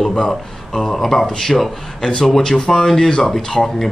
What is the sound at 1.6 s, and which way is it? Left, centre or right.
A man's voice, centre.